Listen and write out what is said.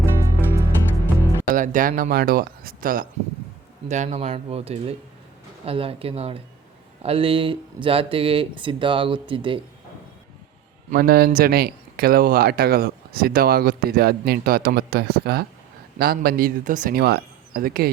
ಧ್ಯಾನ ಮಾಡುವ ಸ್ಥಳ, ಧ್ಯಾನ ಮಾಡಬಹುದು ಇಲ್ಲಿ. ಅದಕ್ಕೆ ನೋಡಿ ಅಲ್ಲಿ ಜಾತ್ರೆಗೆ ಸಿದ್ಧವಾಗುತ್ತಿದೆ. ಮನರಂಜನೆ ಕೆಲವು ಆಟಗಳು ಸಿದ್ಧವಾಗುತ್ತಿದೆ. 18, 19. ನಾನು ಬಂದಿದ್ದು ಶನಿವಾರ, ಅದಕ್ಕೆ.